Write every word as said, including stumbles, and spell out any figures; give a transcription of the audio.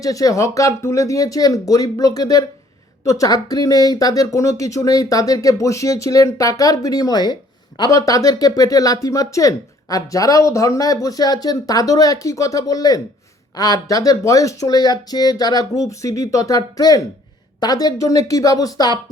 সে hawker তুলে দিয়েছেন। গরিব লোকেদের তো চাকরি নেই, তাদের কোনো কিছু নেই, তাদেরকে বসিয়েছিলেন টাকার বিনিময়ে, আবার তাদেরকে পেটে লাথি মারছেন। আর যারাও ধর্নায় বসে আছেন তাদেরও একই কথা বললেন। আর যাদের বয়স চলে যাচ্ছে, যারা গ্রুপ সিডি তথা ট্রেন, তাদের জন্য কি ব্যবস্থা?